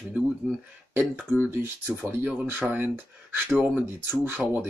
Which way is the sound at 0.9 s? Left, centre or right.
Right.